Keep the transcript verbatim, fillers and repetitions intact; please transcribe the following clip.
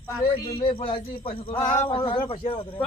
બે બે ભલાજી પૈસા તો હા હા વાંધો નહીં, પછી વાંધો નહીં.